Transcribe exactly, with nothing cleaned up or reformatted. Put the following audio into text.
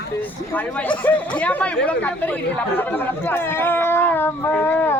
அழுவாய். ஏம்மா இவ்வளவு கத்துறீங்களா? அம்மா.